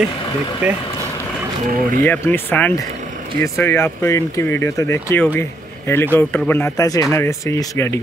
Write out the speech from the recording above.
देखते हैं। और ये अपनी सांड, ये सब आपको इनकी वीडियो तो देखी होगी, हेलीकॉप्टर बनाता है ना वैसे ही इस गाड़ी।